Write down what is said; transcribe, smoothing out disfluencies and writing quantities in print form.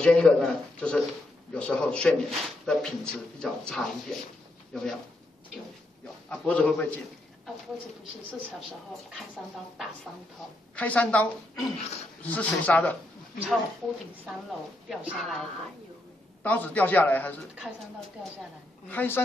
先一个呢，就是有时候睡眠的品质比较差一点，有没有？有。有啊，脖子会不会紧？啊，脖子不是，是小时候开山刀打伤头。开山刀是谁杀的？从屋顶3楼掉下来的。刀子掉下来还是？开山刀掉下来。开山。